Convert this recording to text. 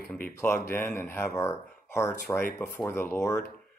Can be plugged in and have our hearts right before the Lord.